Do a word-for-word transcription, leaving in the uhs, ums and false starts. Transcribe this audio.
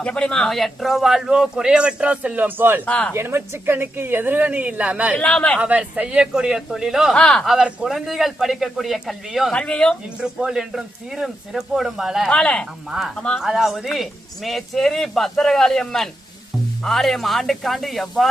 எப்படிமா? நோயற்றோ வாழ்வோ குறையவற்றோ செல்வம் போல் ஆ. எலுமிச்சக்கனுக்கு எதிர்கணி இல்லாமல் இல்லாமல். அவர் செய்யக்கூடிய தொழிலும் ஆ. அவர் குழந்தைகள் படிக்கக்கூடிய கல்வியும் கல்வியும் இன்று போல் என்றும் சீரும் சிறப்போடும் வாழ. வாழ. அம்மா, அம்மா. அதாவது மேச்சேரி பத்திரகாளி அம்மன் ஆலயம் ஆண்டுக்காண்டு எவ்வாறு.